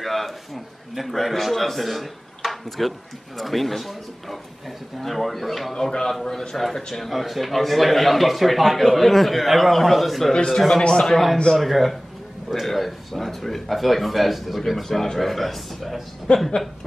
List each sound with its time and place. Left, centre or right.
0.0 s a sound: centre
1.0 s a man's voice: centre
5.8 s a man's voice: left
6.5 s a man's voice: centre
7.1 s a man's voice: centre
10.3 s a man's voice: left
11.5 s a man's voice: centre
16.3 s speech: left